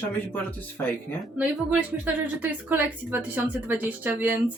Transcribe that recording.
Myśl była, że to jest fake, nie? No i w ogóle śmieszna rzecz, że to jest z kolekcji 2020, więc.